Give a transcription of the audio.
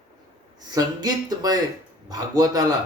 संगीतमय भागवताला.